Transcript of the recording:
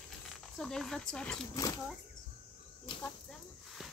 So guys, that's what you do first. You cut them.